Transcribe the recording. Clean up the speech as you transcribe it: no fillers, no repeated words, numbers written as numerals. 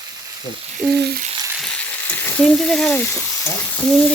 হিন্দিতে খারাপ হয়েছে। হিন্দি।